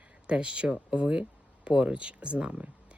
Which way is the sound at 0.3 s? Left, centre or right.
Right.